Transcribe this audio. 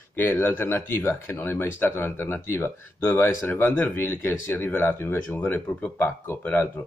Che l'alternativa, che non è mai stata un'alternativa, doveva essere Van der Wiel, che si è rivelato invece un vero e proprio pacco, peraltro.